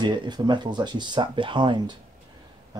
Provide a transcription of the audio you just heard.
If the metal's actually sat behind.